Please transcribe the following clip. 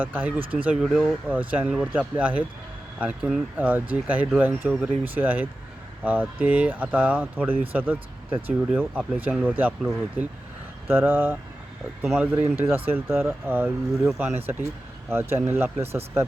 काही गोष्टींचा व्हिडिओ चॅनलवरती आपले आहेत. आणखीन जे काही ड्रॉइंगचे वगैरे विषय आहेत, ते आता थोड्या दिवसातच त्याचे व्हिडिओ आपल्या चॅनलवरती अपलोड होतील. तर तुम्हाला जर इंटरेस्ट असेल तर व्हिडिओ पाहण्यासाठी चॅनलला आपल्या सबस्क्राईब.